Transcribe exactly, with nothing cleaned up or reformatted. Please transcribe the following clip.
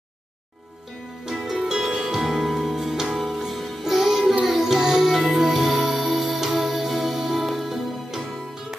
Live my life for you.